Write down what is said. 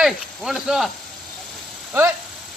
કોણ છો? ઓય.